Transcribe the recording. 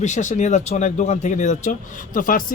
বিশ্বাসে নিয়ে যাচ্ছ, অনেক দোকান থেকে নিয়ে যাচ্ছ। তো ফার্সি।